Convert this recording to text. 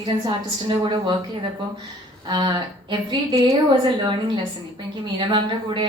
Experience ആർട്ടിസ്റ്റിന്റെ കൂടെ work ചെയ്തപ്പോൾ every day was a learning lesson. ഇപ്പം എനിക്ക് മീന മാമിന്റെ കൂടെ.